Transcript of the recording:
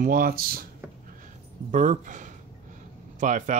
Watts, burp, 5,000.